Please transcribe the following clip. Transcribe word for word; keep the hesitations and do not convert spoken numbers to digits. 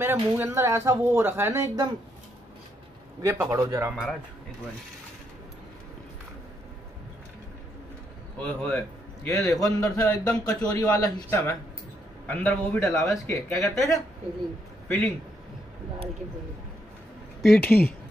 मेरे मुंह के अंदर ऐसा वो हो रखा है ना एकदम। ये पकड़ो जरा महाराज एक बार। ओए होए, ये देखो अंदर से एकदम कचौरी वाला सिस्टम है, अंदर वो भी डला हुआ है इसके, क्या कहते हैं, फीलिंग, फीलिंग दाल की फीलिंग, पीठी।